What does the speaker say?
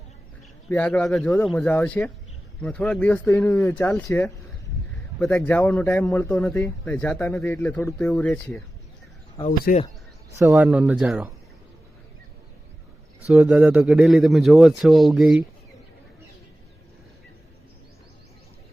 પછી આગળ આગળ જોજો, મજા આવશે. હમણાં થોડાક દિવસ તો એનું ચાલશે, બધા જવાનો ટાઈમ મળતો નથી, કંઈ જાતા નથી, એટલે થોડુંક તો એવું રહે છે. આવું છે સવારનો નજારો. સુરત દાદા તો કે ડેલી તમે જોવો જ છો ઉગે.